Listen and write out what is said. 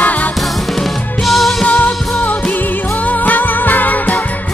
喜びを。